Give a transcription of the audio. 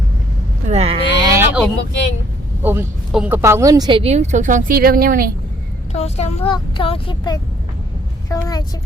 แหม อม บ่เก่ง อมกระเป๋าเงินเชฟวิวชงช่องซี่แล้วเนี่ยมันนี่ 2 3 6 2 18 2 5